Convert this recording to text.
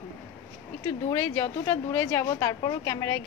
একটু দূরে, যতটা দূরে যাব তারপরও ক্যামেরায়।